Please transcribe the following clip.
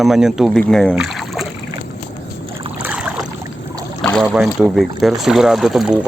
Naman yung tubig ngayon. Mababa yung tubig. Pero sigurado to bukas.